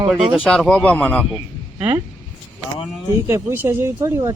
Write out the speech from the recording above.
પડી તો ચાર હોબામાં નાખું. હે, તે કઈ પૂછ્યા જેવી થોડી વાત.